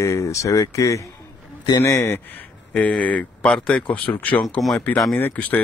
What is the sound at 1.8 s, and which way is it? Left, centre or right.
Speech, left.